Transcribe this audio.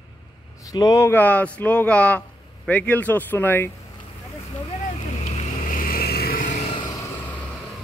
స్లోగా స్లోగా వెహికల్స్ వస్తున్నాయి.